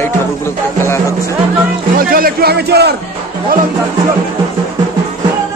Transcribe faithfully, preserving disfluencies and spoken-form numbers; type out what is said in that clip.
এই ঠাকুরগুলোকে ফেলা হচ্ছে। চল চল একটু আগে চল।